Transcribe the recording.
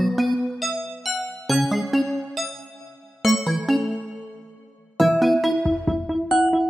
(no speech)